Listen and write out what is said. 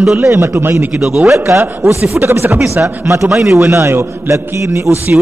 Usiondolee matumaini kidogo, weka, usifute kabisa kabisa, matumaini uwe nayo, lakini usi.